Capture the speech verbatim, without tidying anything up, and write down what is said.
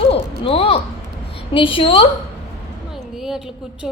No Nishu, ఏమైంది అట్లా కూర్చో.